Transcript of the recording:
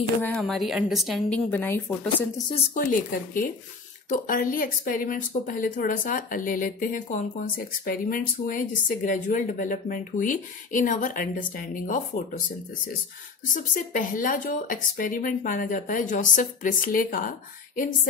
जो है हमारी अंडरस्टैंडिंग बनाई फोटोसिंथेसिस को लेकर के। तो अर्ली एक्सपेरिमेंट्स को पहले थोड़ा सा ले लेते हैं, कौन कौन से एक्सपेरिमेंट्स हुए हैं जिससे ग्रेजुअल डेवलपमेंट हुई in our understanding of photosynthesis. तो सबसे पहला जो एक्सपेरिमेंट माना जाता है जोसेफ प्रिस्ले का इन।